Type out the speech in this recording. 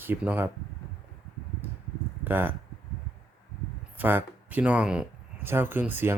คลิปเนาะครับ ก็ ฝากพี่น้องชาวเครื่องเสียง